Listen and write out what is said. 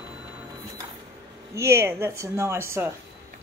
Yeah, that's a nicer.